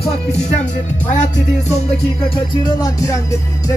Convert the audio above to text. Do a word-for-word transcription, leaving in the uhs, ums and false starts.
Ufak bir sistemdir. Hayat dediğin son dakika kaçırılan trendir.